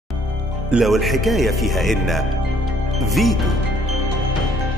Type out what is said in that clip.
لو الحكاية فيها إن فيتو.